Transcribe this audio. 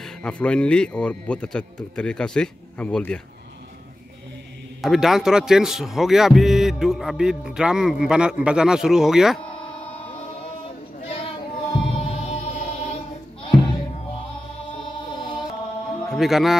Fluently और बहुत अच्छा तरीका से बोल दिया। अभी डांस थोड़ा चेंज हो गया, अभी ड्रम बजाना शुरू हो गया। अभी गाना।